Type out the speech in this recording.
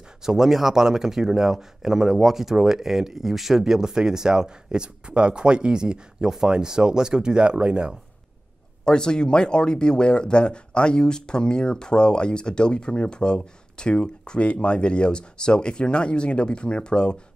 So let me hop onto my computer now, and I'm going to walk you through it, and you should be able to figure this out. It's quite easy, you'll find. So let's go do that right now. All right, so you might already be aware that I use Premiere Pro. I use Adobe Premiere Pro to create my videos. So if you're not using Adobe Premiere Pro,